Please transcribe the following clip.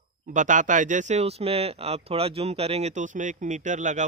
बताता है। जैसे उसमें आप थोड़ा जूम करेंगे तो उसमें एक मीटर लगा।